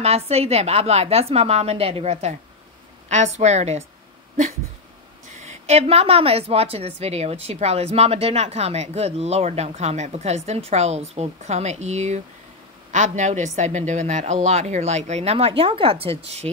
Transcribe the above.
I see them, I'm like, that's my mom and daddy right there. I swear it is. If my mama is watching this video, which she probably is, Mama, do not comment. Good Lord, don't comment, because them trolls will come at you. I've noticed they've been doing that a lot here lately. And I'm like, y'all got to chill.